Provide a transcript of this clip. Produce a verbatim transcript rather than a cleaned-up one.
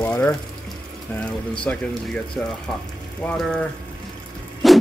Water, and within seconds you get uh, hot water.